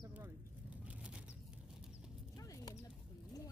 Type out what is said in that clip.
Pepperoni. Charlie ain't getting nothing from me.